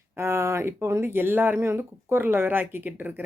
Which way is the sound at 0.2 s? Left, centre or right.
Right.